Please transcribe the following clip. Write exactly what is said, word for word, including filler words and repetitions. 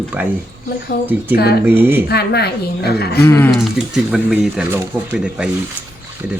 ไป มันเขา จริงๆมันมี ผ่านมาเอง เออ นะคะ อืม จริง ๆ มันมีแต่เราก็ไม่ได้ไปไม่ได้